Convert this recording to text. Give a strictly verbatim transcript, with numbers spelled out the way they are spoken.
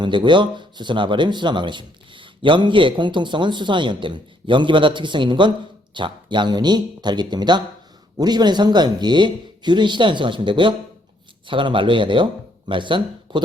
되고요. 수산화바륨, 수산화마그네슘. 염기의 공통성은 수산화이온 때문. 염기마다 특이성 있는 건 자, 양이온이 다르기 때문이다. 우리 집안의 산과염기, 귤은 시다 연상하시면 되고요. 사과는 말로 해야 돼요. 말산, 포도.